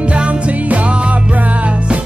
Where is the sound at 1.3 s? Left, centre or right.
Right.